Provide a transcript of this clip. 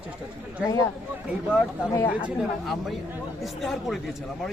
চেষ্টা ছিল। যাই হোক, এইবার তারা হয়েছেন এবং আমি ইশতেহার করে দিয়েছিলাম। আমার।